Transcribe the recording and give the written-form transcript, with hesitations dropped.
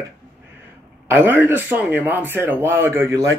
I learned a song your mom said a while ago you like.